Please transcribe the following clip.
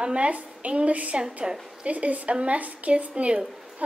Amass English Center. This is Amass Kids News.